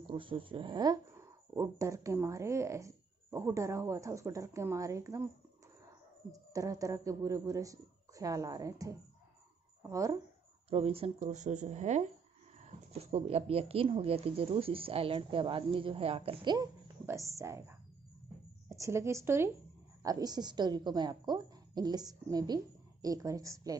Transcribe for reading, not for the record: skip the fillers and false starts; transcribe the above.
Crusoe जो है वो डर के मारे बहुत डरा हुआ था। उसको डर के मारे एकदम तरह तरह के बुरे बुरे ख्याल आ रहे थे। और रॉबिन्सन क्रूसो जो है उसको अब यकीन हो गया कि ज़रूर इस आइलैंड पे अब आदमी जो है आकर के बस जाएगा। अच्छी लगी स्टोरी। अब इस स्टोरी को मैं आपको इंग्लिश में भी एक बार एक्सप्लेन।